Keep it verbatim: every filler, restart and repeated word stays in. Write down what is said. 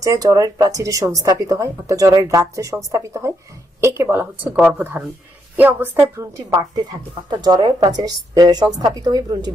জরায়ুর প্রাচীরে সংস্থাপিত হয়, অর্থাৎ জরায়ুর গাত্রে সংস্থাপিত হয়, একে বলা হচ্ছে গর্ভধারণ। এই অবস্থায় ভ্রূণটি বাড়তে থাকে, অর্থাৎ জরায়ুর প্রাচীরে সংস্থাপিত হয়ে ভ্রূণটি।